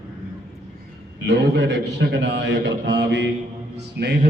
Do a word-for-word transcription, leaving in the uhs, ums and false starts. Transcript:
ലോകരക്ഷകനായ കർത്താവെ, സ്നേഹ.